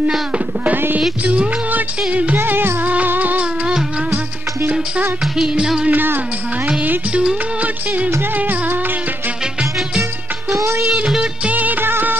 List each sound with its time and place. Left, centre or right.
2.0 s music: right
2.3 s music: right
3.1 s music: right
5.9 s music: right
7.6 s music: right
8.4 s music: right
11.5 s music of bollywood: right
11.8 s music: right